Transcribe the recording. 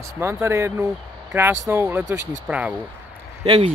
Mám tady jednu krásnou letošní zprávu. Jak vidíte,